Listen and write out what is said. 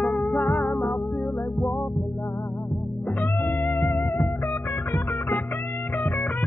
Sometime I feel like walking out.